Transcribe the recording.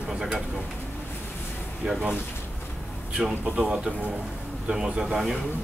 Zagadką, jak on, czy on podoła temu zadaniu.